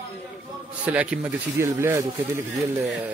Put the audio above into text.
السلعة كما قلتي ديال البلاد وكذلك ديال.